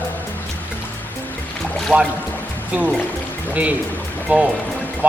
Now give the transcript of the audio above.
One, two, three, four.